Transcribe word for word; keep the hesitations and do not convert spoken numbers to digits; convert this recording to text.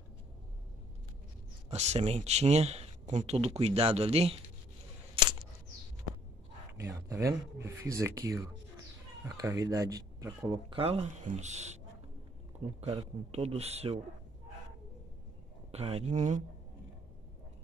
A sementinha com todo cuidado ali. Aí, ó, tá vendo? Já fiz aqui, ó, a cavidade para colocá-la. Vamos colocar com todo o seu carinho.